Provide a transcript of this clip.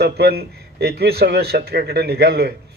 आपण 21व्या शतकाकडे निघालो आहे.